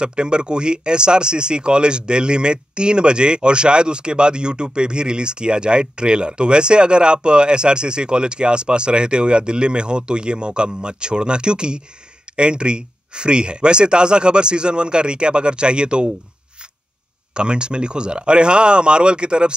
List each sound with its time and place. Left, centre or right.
0.0 s speech: right
17.3 s speech: right